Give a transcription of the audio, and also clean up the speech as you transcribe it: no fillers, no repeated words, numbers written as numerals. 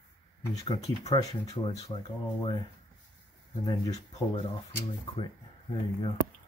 You're just going to keep pressure until it's like all the way, and then just pull it off really quick. There you go.